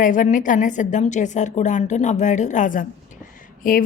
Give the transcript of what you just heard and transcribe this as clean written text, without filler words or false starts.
డ్రైవర్ని తనే సిద్ధం చేశారు కూడా అంటూ నవ్వాడు రాజా. ఏ